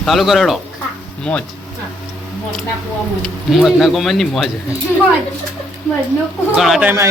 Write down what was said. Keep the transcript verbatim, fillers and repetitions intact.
ચાલુ કરો હેડો. મોજ મોજ ના કોમનની મોજ. ઘણા ટાઈમે.